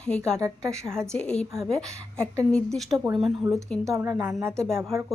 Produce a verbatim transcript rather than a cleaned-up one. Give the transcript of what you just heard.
এই গার্ডারটার সাহায্যে এইভাবে একটা নির্দিষ্ট পরিমাণ হলুদ কিন্তু আমরা রান্নাতে ব্যবহার।